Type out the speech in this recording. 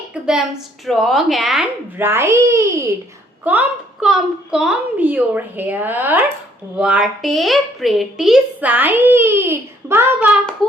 Make them strong and bright. Comb, comb, comb your hair. What a pretty sight. বাবা, খুব।